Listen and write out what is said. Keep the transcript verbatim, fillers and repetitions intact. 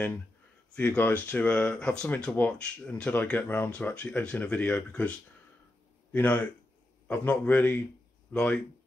For you guys to uh, have something to watch until I get round to actually editing a video, because, you know, I've not really like